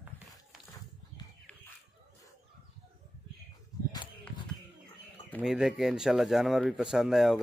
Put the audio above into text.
उम्मीद है कि इंशाल्लाह जानवर भी पसंद आया होगा।